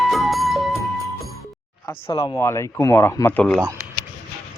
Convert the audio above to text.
আসসালামু আলাইকুম রহমতুল্লাহ।